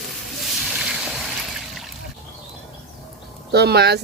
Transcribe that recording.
তো মাছ।